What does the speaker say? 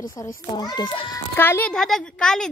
Sa restaurant, guys. Khalid, hada Khalid.